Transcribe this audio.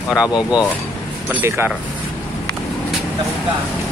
Ora apa-apa, pendekar. Kita buka.